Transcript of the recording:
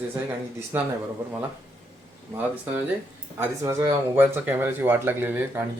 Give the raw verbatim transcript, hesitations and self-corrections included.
आहे, कारण की दिसणार नाही बरोबर मला. मला दिसणार म्हणजे आधीच माझा मोबाईलचा कॅमेऱ्याची वाट लागलेली आहे, कारण की.